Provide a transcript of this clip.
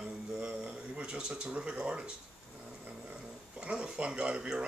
And he was just a terrific artist and another fun guy to be around.